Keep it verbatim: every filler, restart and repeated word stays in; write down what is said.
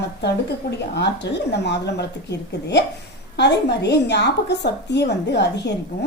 தடுக்கக்கூடிய ஆற்றல் இந்த மாதுளம்பழத்துக்கு இருக்குது. அதே மாதிரி ஞாபக சக்தியை வந்து அதிகரிக்கும்.